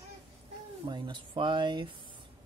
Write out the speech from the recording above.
Minus 5.